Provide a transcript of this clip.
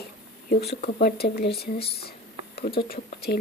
Yoksa kopartabilirsiniz. Burada çok tehlikeli.